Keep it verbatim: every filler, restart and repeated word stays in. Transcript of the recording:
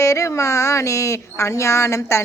பெருமானே அஞ்ஞானம்.